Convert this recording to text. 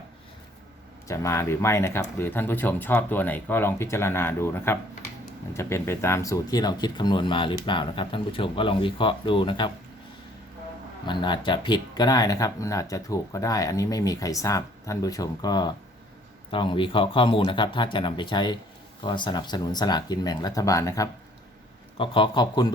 จะมาหรือไม่นะครับ หรือท่านผู้ชมชอบตัวไหนก็ลองพิจารณาดูนะครับ มันจะเป็นไปตามสูตรที่เราคิดคำนวณมาหรือเปล่านะครับ ท่านผู้ชมก็ลองวิเคราะห์ดูนะครับ มันอาจจะผิดก็ได้นะครับ มันอาจจะถูกก็ได้ อันนี้ไม่มีใครทราบ ท่านผู้ชมก็ ต้องวิเคราะห์ข้อมูลนะครับ ถ้าจะนำไปใช้ก็สนับสนุนสลากกินแบ่งรัฐบาลนะครับ ก็ขอขอบคุณ